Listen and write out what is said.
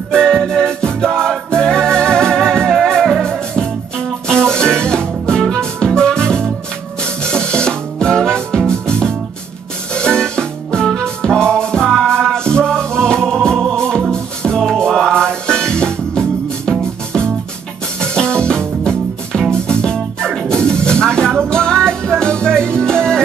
Into darkness. All my troubles, though I choose. I got a wife and a baby.